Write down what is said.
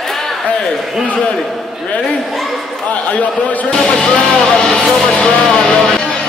Hey, who's ready? You ready? All right, are y'all boys ready? So much love, so much love, I love it.